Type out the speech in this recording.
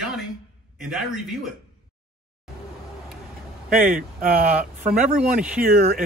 Johnny, and I review it. Hey, from everyone here at